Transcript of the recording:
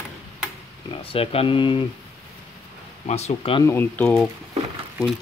Nah, saya akan masukkan untuk kunci.